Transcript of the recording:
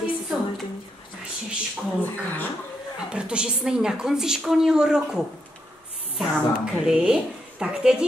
Co? Naše školka. A protože jsme ji na konci školního roku zamkli, tak teď.